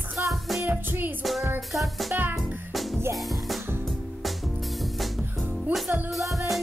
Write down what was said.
Schach made of trees were cut back. Yeah. With a lulav and